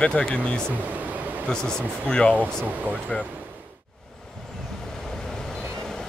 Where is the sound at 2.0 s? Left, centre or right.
Centre.